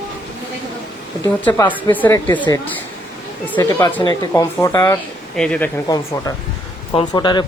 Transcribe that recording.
এটি হচ্ছে 5 পিসের একটি সেট। সেটে পাচ্ছেন একটি কমফোর্টার। এই যে দেখেন কমফোর্টারে।